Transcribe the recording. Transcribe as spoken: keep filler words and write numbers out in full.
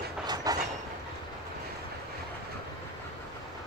(no speech)